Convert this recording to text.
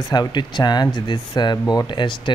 How to change this boAt Airdopes